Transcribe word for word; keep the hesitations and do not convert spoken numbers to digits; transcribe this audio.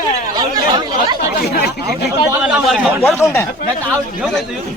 Ball count आहे.